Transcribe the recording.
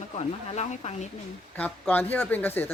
มาก่อนมาคะเล่าให้ฟังนิดนึง ครับก่อนที่มาเป็นเกษตร